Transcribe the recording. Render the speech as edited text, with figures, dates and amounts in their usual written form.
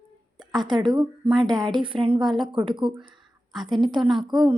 అతడు మా daddy friend వాళ్ళ కొడుకు. అతనితో నాకు.